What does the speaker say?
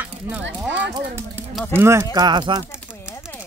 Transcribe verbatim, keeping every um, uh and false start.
No, no, se no es casa. No se puede.